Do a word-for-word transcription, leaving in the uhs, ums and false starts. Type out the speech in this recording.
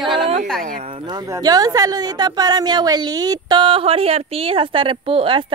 Yo un saludito para mi abuelito Jorge Ortiz, hasta Repu hasta